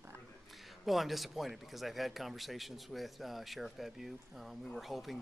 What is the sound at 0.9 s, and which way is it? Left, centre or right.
Speech, centre.